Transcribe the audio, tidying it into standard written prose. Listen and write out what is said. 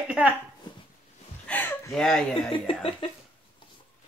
Yeah.